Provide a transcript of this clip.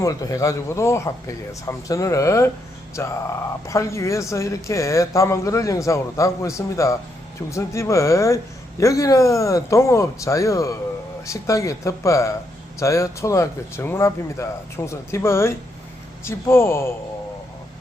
또 해가지고도 한 팩에 3,000원을 자 팔기 위해서 이렇게 담은 거를 영상으로 담고 있습니다. 충성TV 여기는 동읍 자유 식탁의 텃밭 자유초등학교 정문 앞입니다. 충성TV 지포.